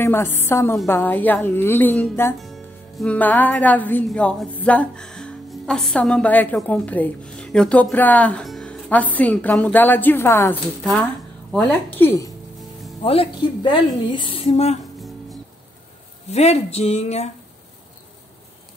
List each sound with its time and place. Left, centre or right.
0.0 s a woman's voice: centre
13.0 s a woman's voice: left
16.3 s a woman's voice: left